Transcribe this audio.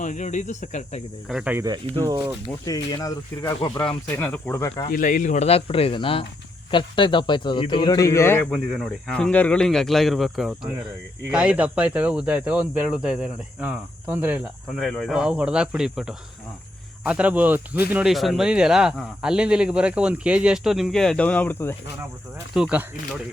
ನೋಡಿ, ಇದು ಸಹ ಕರೆಕ್ಟ್ ಆಗಿದೆ ಇದು. ಕರೆಕ್ಟ್ ಆಗಿದೆ ಇದು. ಮೋಸ್ಟ್ಲಿ ಏನಾದ್ರು ತಿರ್ಗಾ ಗೊಬ್ಬರ ಅಂಶ ಏನಾದ್ರು ಕೊಡ್ಬೇಕಾ? ಇಲ್ಲ, ಇಲ್ಲಿ ಹೊಡೆದಾಕ್ಬಿಟ್ರೆ ಇದನ್ನ ಕರೆಕ್ಟಾಗಿ ದಪ್ಪ ಆಯ್ತದ. ಇದು ನೋಡಿ, ಹಿಂಗೆ ಇಳುವರಿಯಾಗಿ ಬಂದಿದೆ ನೋಡಿ. ಫಿಂಗರ್ಗಳು ಹಿಂಗೆ ಅಗಲಾಗಿರ್ಬೇಕು ಅವತ್ತು. ಹಂಗಾರೆ ಈಗ ಕಾಯಿ ದಪ್ಪ ಆಯ್ತವೆ, ಉದ್ದ ಆಯ್ತವೆ. ಒಂದು ಬೆರಳು ಉದ್ದ ಇದೆ ನೋಡಿ. ತೊಂದರೆ ಇಲ್ಲ. ತೊಂದರೆ ಇಲ್ವಾ ಇದು? ಅವು ಹೊಡೆದಾಕ್ಬಿಡಿ ಇಪ್ಪಟ್ಟು. ಆ ಥರ ತುದಿ ನೋಡಿ, ಇಷ್ಟೊಂದು ಬಂದಿದೆಯಲ್ಲ, ಅಲ್ಲಿಂದ ಇಲ್ಲಿಗೆ ಬರೋಕೆ 1 ಕೆಜಿ ಅಷ್ಟು ನಿಮಗೆ ಡೌನ್ ಆಗ್ಬಿಡ್ತದೆ. ಡೌನ್ ಆಗ್ಬಿಡ್ತದೆ. ತೂಕ. ಇಲ್ಲಿ ನೋಡಿ.